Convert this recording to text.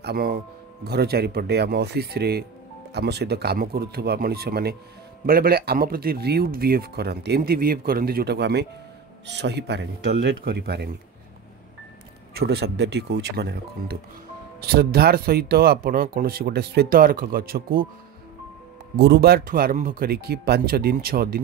ଆମ ଘର ଚାରିପଟେ, ଆମ ଅଫିସରେ ଆମ ସହିତ କାମ କରୁଥିବା ମଣିଷମାନେ ବେଳେବେଳେ ଆମ ପ୍ରତି ରିଉଡ୍ ବିହେଭ୍ କରନ୍ତି, ଏମିତି ବିହେଭ୍ କରନ୍ତି ଯେଉଁଟାକୁ ଆମେ ସହିପାରେନି, ଟଲରେଟ୍ କରିପାରେନି। ଛୋଟ ଶବ୍ଦଟି କହୁଛି, ମନେ ରଖନ୍ତୁ। ଶ୍ରଦ୍ଧାର ସହିତ ଆପଣ କୌଣସି ଗୋଟେ ଶ୍ୱେତ ଅର୍କ ଗଛକୁ ଗୁରୁବାରଠୁ ଆରମ୍ଭ କରିକି 5 ଦିନ, 6 ଦିନ।